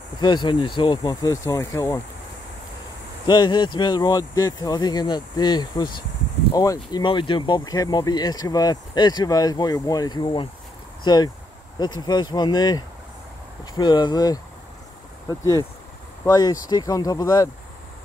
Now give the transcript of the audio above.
The first one you saw was my first time I cut one. So that's about the right depth, I think, and that there was, you might be doing bobcat, might be excavator. Excavator is what you want if you want one. So that's the first one there. It's further over there. But yeah, lay your stick on top of that.